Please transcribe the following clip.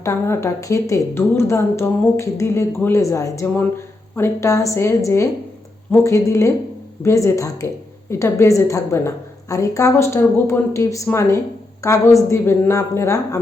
টানাটা খেতে দুর্দান্ত, মুখে দিলে গলে যায়। যেমন অনেকটা আছে যে মুখে দিলে বেজে থাকে, এটা বেজে থাকবে না। আর এই কাগজটার গোপন টিপস মানে কাগজ দিবেন না আপনারা।